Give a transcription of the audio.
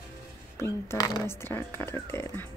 Pintar nuestra carretera.